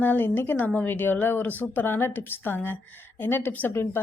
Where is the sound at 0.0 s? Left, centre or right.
Left.